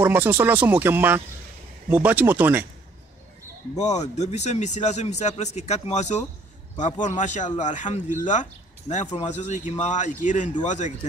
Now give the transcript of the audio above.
Formation so laso mo yeke ma, mo baa ti mo tongana nyen? Bon, depuis so mbi si laso, mbi sara presque 4 mois so, par rapport, machallah, alhamdulillah, na information so e yeke ma, e yeke iri ndo wa so ayeke tene.